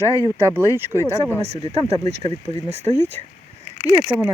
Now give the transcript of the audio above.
Табличкою. І оце вона сюди. Там табличка, відповідно, стоїть. І це вона.